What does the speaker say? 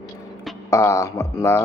A arma na